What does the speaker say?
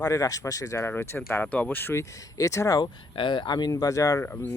আশপাশে যারা রয়েছেন তারা তো অবশ্যই। এছাড়াও আমিনবাজার,